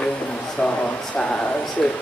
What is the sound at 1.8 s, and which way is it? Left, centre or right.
Speech, centre.